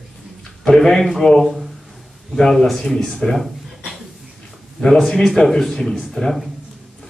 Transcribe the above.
Prevengo dalla sinistra più sinistra.